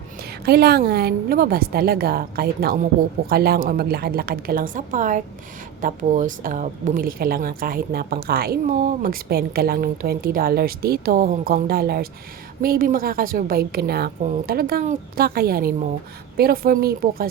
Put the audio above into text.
Kailangan lumabas talaga kahit na umupo-upo ka lang or maglakad-lakad ka lang sa park, tapos bumili ka lang ng kahit na pangkain mo, mag-spend ka lang ng $20 dito, Hong Kong dollars, maybe makakasurvive ka na kung talagang kakayanin mo. Pero for me po kasi,